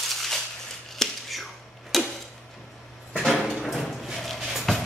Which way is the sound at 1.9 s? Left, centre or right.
Centre.